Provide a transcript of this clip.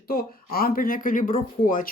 То ампельне калібрахоа.